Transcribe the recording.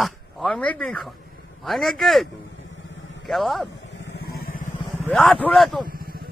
আৰ্মিত দুইখন হয় নেকি? কেলা বিৰাট হুলা তোৰ।